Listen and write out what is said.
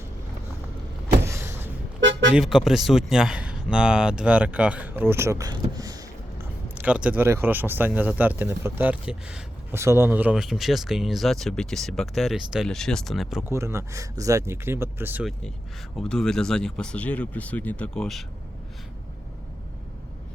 Плівка присутня на дверках ручок. Карти дверей в хорошому стані, не затерті, не протерті. По салону зроблена хімчистка, іонізація, вбиті всі бактерії, стеля чиста, не прокурена, задній клімат присутній, обдуви для задніх пасажирів присутні також.